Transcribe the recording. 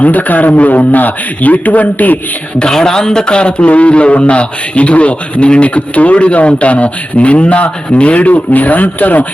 అంధకారంలో ఉన్నా, ఎటువంటి గాఢాంధకారపు లోయలో ఉన్నా, ఇదిగో నేను నీకు తోడుగా ఉంటాను. నిన్న నేడు నిరంతరం.